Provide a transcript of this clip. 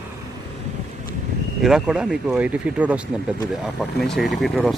ఇలా కూడా మీకు 80 ఫీట్ రోడ్ వస్తుందండి పెద్దది. ఆ పక్క నుంచి 80 ఫీట్ రోడ్ వస్తుంది.